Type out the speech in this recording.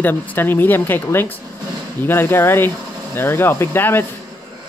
Standing medium kick, Lynx. You gotta get ready. There we go. Big damage.